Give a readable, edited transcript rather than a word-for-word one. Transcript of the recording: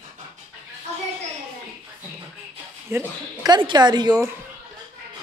यार कर क्या रही हो?